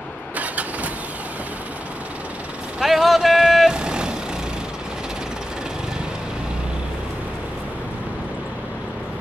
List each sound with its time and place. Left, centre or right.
2.8 s vehicle: centre